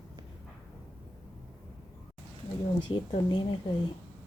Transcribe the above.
มะยงชิดต้นนี้ไม่เคย